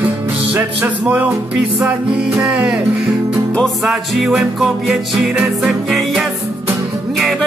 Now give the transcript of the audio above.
Że przez moją pisaninę posadziłem kobiecinę, ze mnie jest. Nie.